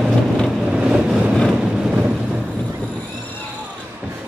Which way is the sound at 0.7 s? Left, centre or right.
Centre.